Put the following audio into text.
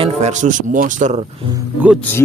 Versus Monster Godzilla.